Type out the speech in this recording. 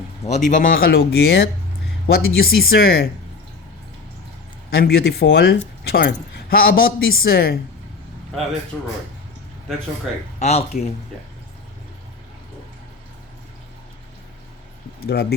O, di ba mga kalugit? What did you see, sir? I'm beautiful. Char. How about this, sir? Ah, that's all right. That's okay. Ah, okay. Yeah. Grabe.